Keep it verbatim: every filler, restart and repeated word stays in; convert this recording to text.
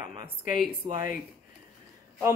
My skates, like, oh.